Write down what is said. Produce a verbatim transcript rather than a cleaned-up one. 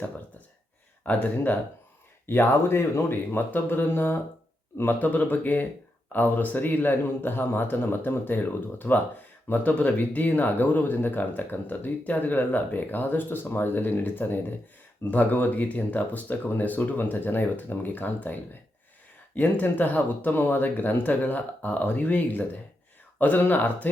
ಬರ್ತದೆ. ಆದ್ದರಿಂದ ಯಾವುದೇ ನೋಡಿ, ಮತ್ತೊಬ್ಬರನ್ನು ಮತ್ತೊಬ್ಬರ ಬಗ್ಗೆ ಅವರು ಸರಿ ಇಲ್ಲ ಎನ್ನುವಂತಹ ಮಾತನ್ನು ಮತ್ತೆ ಮತ್ತೆ ಹೇಳುವುದು ಅಥವಾ ಮತ್ತೊಬ್ಬರ ವಿದ್ಯೆಯನ್ನು ಅಗೌರವದಿಂದ ಕಾಣ್ತಕ್ಕಂಥದ್ದು ಇತ್ಯಾದಿಗಳೆಲ್ಲ ಬೇಕಾದಷ್ಟು ಸಮಾಜದಲ್ಲಿ ನಡೀತಾನೆ ಇದೆ. ಭಗವದ್ಗೀತೆಯಂಥ ಪುಸ್ತಕವನ್ನೇ ಸುಡುವಂಥ ಜನ ಇವತ್ತು ನಮಗೆ ಕಾಣ್ತಾ ಇಲ್ವೇ? ಎಂತೆಂತಹ ಉತ್ತಮವಾದ ಗ್ರಂಥಗಳ ಆ ಅರಿವೇ ಇಲ್ಲದೆ ಅದನ್ನು ಅರ್ಥ.